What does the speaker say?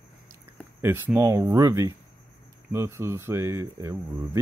A small ruby. This is a ruby.